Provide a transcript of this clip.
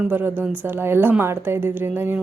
ಬರೋದು ಒಂದು ಸಲ ಎಲ್ಲ ಮಾಡ್ತಾ ಇದ್ದಿದ್ದರಿಂದ ನೀನು.